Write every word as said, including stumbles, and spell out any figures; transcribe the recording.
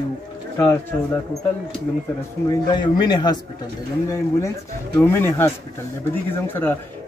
ټارچ او دا ټوټل زموږ سره څومره، دا یو mini hospital دی. زموږ امبولانس یو mini hospital دی. په دې کې زموږ سره.